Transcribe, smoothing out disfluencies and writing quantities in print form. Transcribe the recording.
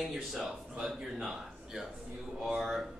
Yourself, but you're not. Yeah. You are.